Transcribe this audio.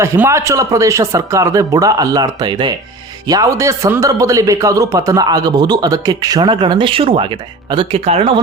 ಹಿಮಾಚಲ ಪ್ರದೇಶ ಸರ್ಕಾರದ ಬುಡ ಅಲ್ಲಾಡ್ತಾ ಇದೆ. ಯಾವುದೇ ಸಂದರ್ಭದಲ್ಲಿ ಬೇಕಾದರೂ ಪತನ ಆಗಬಹುದು. ಅದಕ್ಕೆ ಕ್ಷಣಗಣನೆ ಶುರುವಾಗಿದೆ. ಅದಕ್ಕೆ ಕಾರಣ.